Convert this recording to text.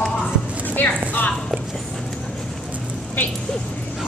Here, off. Hey.